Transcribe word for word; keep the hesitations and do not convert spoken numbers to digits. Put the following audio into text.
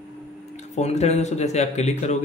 Phone की setting दोस्तों जैसे आप क्लिक करोगे।